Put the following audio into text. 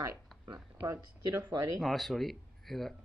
Vai, no, qua ti tiro fuori. No, adesso lì. Era.